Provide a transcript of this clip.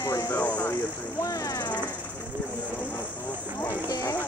Bella, what do you think? Wow. Okay.